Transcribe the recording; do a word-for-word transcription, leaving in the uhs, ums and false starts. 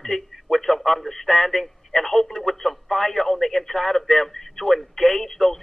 With some understanding, and hopefully with some fire on the inside of them to engage those.